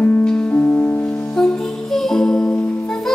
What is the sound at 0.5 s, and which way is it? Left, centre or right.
Music, left.